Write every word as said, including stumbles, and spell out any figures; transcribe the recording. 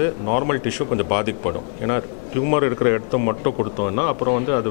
Normal tissue கொஞ்சம் பாதிக்கப்படும். ஏன்னா டியூமர் இருக்கிற இடத்த மட்டும் கொடுத்தோன்னா அப்புறம் வந்து அது.